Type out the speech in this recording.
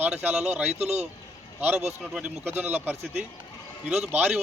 పాఠశాలలో రైతులు ఆరబోసుకున్నటువంటి మొక్కజొన్నల పరిస్థితి. ఈరోజు భారీ.